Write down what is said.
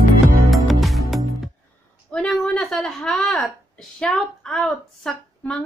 Unang-una sa lahat, shout out sa mga